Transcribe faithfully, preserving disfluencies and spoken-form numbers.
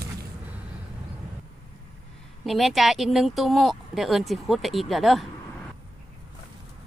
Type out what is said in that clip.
นี่แม่จ้าอีกหนึ่งตู้โมเดี๋ยวเอิญสิคุดอีกเด้อเด้อ